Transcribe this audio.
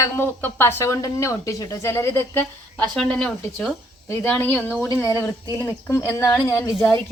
ആകുമ്പോൾ ഒക്കെ പശ കൊണ്ട് തന്നെ ഒട്ടിച്ചു കേട്ടോ. ചിലരിതൊക്കെ പശ കൊണ്ട് തന്നെ ഒട്ടിച്ചു. അപ്പോൾ ഇതാണെങ്കിൽ ഒന്നുകൂടി നേരെ വൃത്തിയിൽ നിൽക്കും എന്നാണ് ഞാൻ വിചാരിക്കുന്നത്.